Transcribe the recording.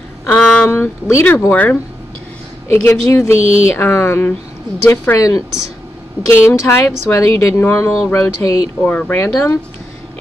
Leaderboard, it gives you the different game types, whether you did normal, rotate, or random.